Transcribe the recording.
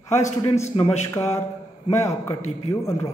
Hi students, नमस्कार। मैं आपका TPO अनुराग।